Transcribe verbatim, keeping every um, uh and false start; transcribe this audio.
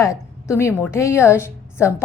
तुम्ही मोठे यश संपादन.